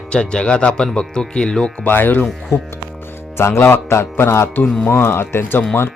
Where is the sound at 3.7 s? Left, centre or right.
Left.